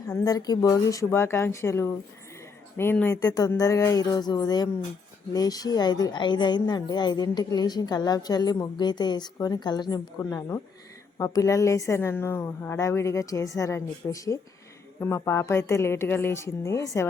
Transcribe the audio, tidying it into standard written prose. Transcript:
అందరికీ భోగి శుభాకాంక్షలు. నేనైతే తొందరగా ఈరోజు ఉదయం లేచి 5 అయిందండి. 5ంటికి లేచి కల్లాపు చల్లి ముగ్గు అయితే వేసుకొని కలర్ నింపుకున్నాను. మా పిల్లలు లేసే నన్ను హడావిడిగా చేశారని చెప్పేసి మా పాప అయితే లేటుగా లేచింది. 7.